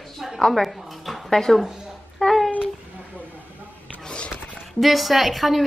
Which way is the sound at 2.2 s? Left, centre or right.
Left.